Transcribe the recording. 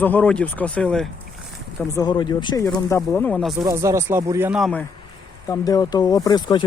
З огородів скосили, там з огородів взагалі ерунда була, ну, вона заросла бур'янами. Там, де ото оприскуватель.